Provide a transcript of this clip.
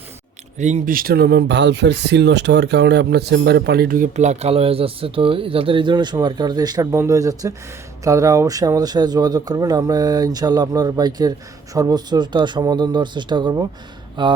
Ring piston এবং ভালভের seal নষ্ট হওয়ার কারণে আপনার চেম্বারে পানি ঢুকে প্লাগ কালো হয়ে যাচ্ছে। তো যাদের এই ধরনের সময় কারণে স্টার্ট বন্ধ হয়ে যাচ্ছে, তারা অবশ্যই আমাদের সাথে যোগাযোগ করবেন। আমরা ইনশাল্লাহ আপনার বাইকের সর্বোচ্চটা সমাধান দেওয়ার চেষ্টা করব।